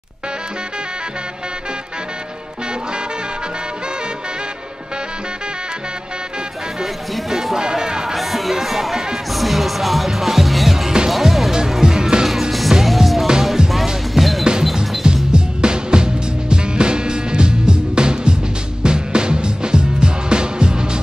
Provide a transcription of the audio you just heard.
Great defense right now. CSI Miami. Oh, CSI Miami.